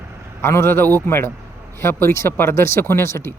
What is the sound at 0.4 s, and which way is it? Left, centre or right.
Speech, left.